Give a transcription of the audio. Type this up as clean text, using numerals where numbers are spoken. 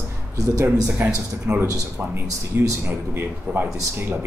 Which determines the kinds of technologies that one needs to use in order to be able to provide this scalability.